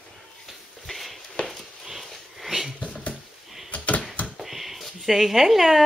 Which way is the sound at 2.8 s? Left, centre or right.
Left.